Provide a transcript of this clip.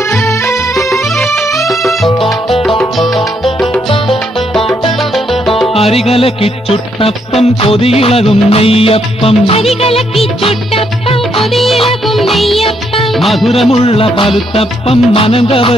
അരികലക്കിച്ചുട്ടപ്പം കൊതിയിളകും നെയ്യപ്പം. അരികലക്കി ചുട്ടപ്പം കൊതിയിളകും നെയ്യപ്പം. മധുരമുള്ള പലുത്തപ്പം മനം.